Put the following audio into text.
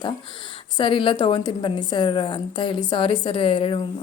ಅಂತ. ಸರ್ ಇಲ್ಲ, ತೊಗೊತೀನಿ ಬನ್ನಿ ಸರ್ ಅಂತ ಹೇಳಿ, ಸಾರಿ ಸರ್, ಎರಡು.